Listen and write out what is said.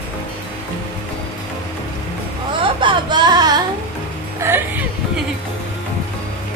ও বাবা।